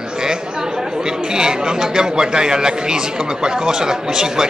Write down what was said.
Perché non dobbiamo guardare alla crisi come qualcosa da cui si guarisce.